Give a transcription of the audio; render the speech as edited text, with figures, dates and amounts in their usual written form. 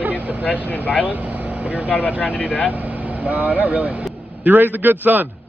Against oppression and violence. Have you ever thought about trying to do that? No, not really. You raised a good son.